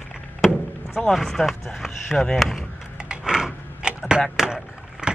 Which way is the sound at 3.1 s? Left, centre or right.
Centre.